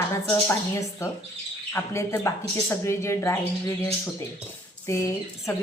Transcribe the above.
पानाचं पाणी असतं आपले, तर बाकीचे सगळे जे ड्राय इन्ग्रेडियंट्स होते ते सगळे.